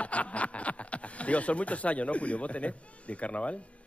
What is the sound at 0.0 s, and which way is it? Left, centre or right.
Speech, left.